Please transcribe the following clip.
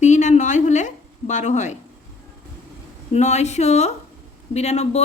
3 আর 9 হলে 12 হয়। 992।